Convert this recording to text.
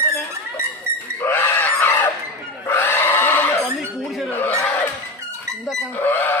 പന്നി കൂടി. എന്താ?